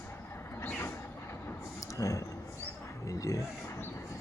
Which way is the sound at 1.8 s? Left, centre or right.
Left.